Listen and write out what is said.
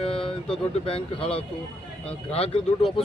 ಇಂಥ ದೊಡ್ಡ ಬ್ಯಾಂಕ್ ಹಾಳಾಯ್ತು, ಗ್ರಾಹಕರ ದುಡ್ಡು ವಾಪಸ್.